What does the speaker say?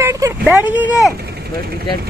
बैठ गई के?